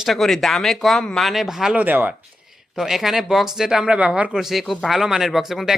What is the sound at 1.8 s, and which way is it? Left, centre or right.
Speech, right.